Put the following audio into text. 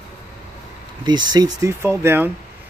These seats do fold down.